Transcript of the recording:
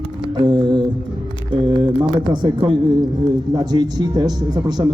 Mamy trasę dla dzieci też. Zapraszamy.